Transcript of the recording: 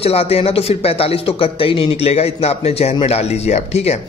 चलाते हैं ना तो फिर 45 तो कतई नहीं निकलेगा, इतना अपने जहन में डाल लीजिए आप, ठीक है।